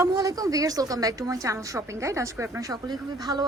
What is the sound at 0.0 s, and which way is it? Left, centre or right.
A woman's voice, centre.